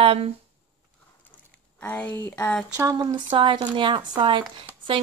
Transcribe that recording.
A charm on the side, on the outside, saying